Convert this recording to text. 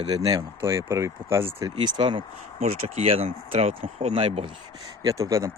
Dnevno. To je prvi pokazatelj i stvarno možda čak i jedan trenutno od najboljih. Ja to gledam.